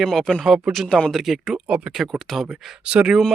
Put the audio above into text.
Game open হওয়া পর্যন্ত আমাদেরকে একটু অপেক্ষা করতে হবে। সো।